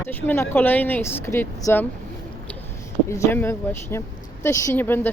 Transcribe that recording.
Jesteśmy na kolejnej skrytce. Idziemy właśnie. Też się nie będę.